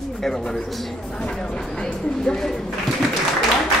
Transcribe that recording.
Analytics.